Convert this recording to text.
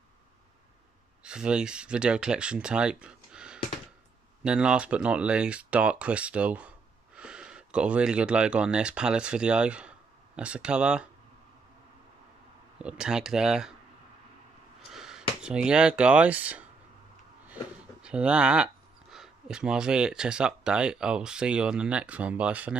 It's a video collection tape. And then last but not least, Dark Crystal. Got a really good logo on this, Palace Video. That's the cover. Got a tag there. So yeah, guys. So that is my VHS update. I will see you on the next one. Bye for now.